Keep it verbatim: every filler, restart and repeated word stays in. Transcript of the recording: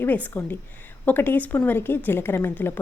వేసుకోండి. ఒక tea spoon వరకు జీలకర్ర మెంతుల పొడి.